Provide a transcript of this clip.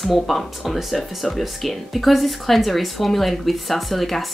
Small bumps on the surface of your skin. Because this cleanser is formulated with salicylic acid